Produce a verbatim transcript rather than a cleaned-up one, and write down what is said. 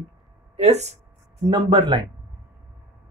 is number line.